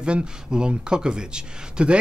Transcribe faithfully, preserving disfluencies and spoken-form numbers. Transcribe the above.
Ivan Lonkokovich. Today